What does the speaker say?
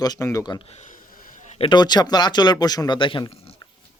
10 নং দোকান। এটা হচ্ছে আপনার আঁচলের পোর্শনটা দেখেন।